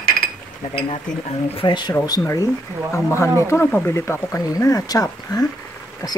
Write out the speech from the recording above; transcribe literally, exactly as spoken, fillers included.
Lagay natin ang fresh rosemary. Wow. Ang mahal nito, nagpabili pa ako kanina. Chop, ha? Kasi